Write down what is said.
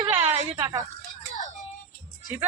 এই যে টাকা।